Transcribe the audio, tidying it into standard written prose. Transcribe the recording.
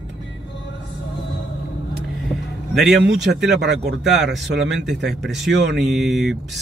Daría mucha tela para cortar solamente esta expresión y